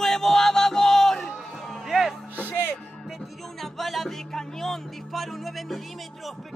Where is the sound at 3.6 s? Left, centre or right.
Centre.